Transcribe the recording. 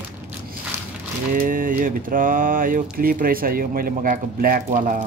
ए यो भित्र यो क्लिप रहेछ, यो मैले मगाएको ब्ल्याकवाला।